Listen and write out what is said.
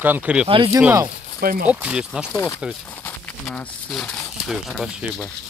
Конкретный Оригинал. Поймал. Оп, есть. На что вас скажите? На сыр. Сыр, спасибо.